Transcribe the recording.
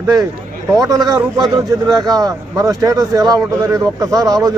అంటే టోటల్గా రూపాంతరం చెందినాక మన స్టేటస్ ఎలా ఉంటుంది అనేది ఒక్కసారి ఆలోచించాలి.